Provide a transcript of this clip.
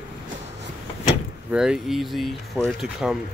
Very easy for it to come